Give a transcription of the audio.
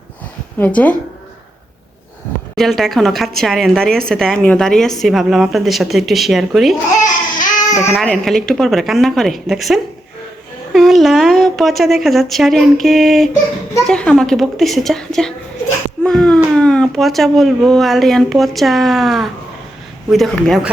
এই যে বিড়ালটা এখনো খাচ্ছে, আরিয়ান দাঁড়িয়ে আছে, তাই আমিও দাঁড়িয়ে আছি, ভাবলাম আপনাদের সাথে একটু শেয়ার করি। দেখেন আরিয়ান খালি একটু পর পরে কান্না করে, দেখছেন? আল্লাহ, পচা দেখা যাচ্ছে আরিয়ানকে। যা আমাকে বকতেছে, যা যা মা, পচা বলবো আরিয়ান পচা। ওই দেখো ম্যাও।